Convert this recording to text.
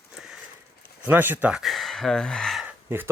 Значить так. Ніхто.